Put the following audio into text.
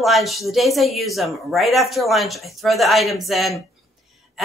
Lunch, the days I use them, right after lunch, I throw the items in.